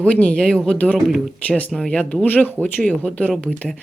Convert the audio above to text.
Сьогодні я його дороблю. Чесно, я дуже хочу його доробити.